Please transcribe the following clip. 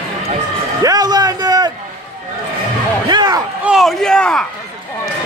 Yeah, Landon! Yeah! Oh, yeah!